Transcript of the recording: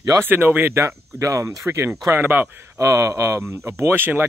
Y'all sitting over here freaking crying about abortion like